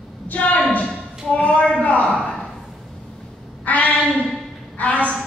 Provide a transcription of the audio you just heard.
Judge for God and as